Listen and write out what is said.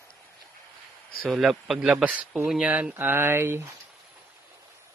So paglabas po niyan ay